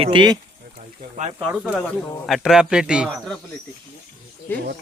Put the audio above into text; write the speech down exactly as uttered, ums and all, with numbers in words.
किती? अठरा प्लेटी.